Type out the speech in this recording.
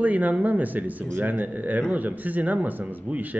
İnanma meselesi bu. Yani Erman Hocam, siz inanmasanız bu işe.